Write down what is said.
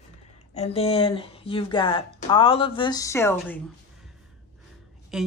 And then you've got all of this shelving in